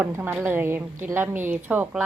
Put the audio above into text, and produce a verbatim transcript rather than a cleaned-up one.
ทั้งนั้นเลย กินแล้วมีโชคลาภ